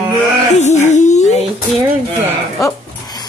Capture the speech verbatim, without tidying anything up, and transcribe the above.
I hear them. Oh.